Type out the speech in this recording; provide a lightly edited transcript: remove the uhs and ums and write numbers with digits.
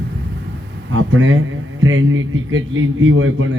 આપણે ટ્રેનની ટિકિટ લીધી હોય પણ.